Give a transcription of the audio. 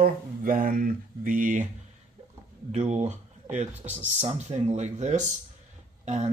When we do it something like this, and